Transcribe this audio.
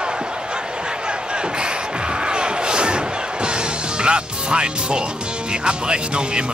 Blood Fight 4. Die Abrechnung im